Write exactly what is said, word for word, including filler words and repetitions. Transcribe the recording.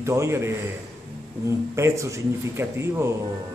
Togliere un pezzo significativo.